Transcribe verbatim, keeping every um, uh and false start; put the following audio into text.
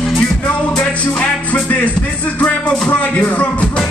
You know that you act for this. This is Grandma Brian Yeah. from.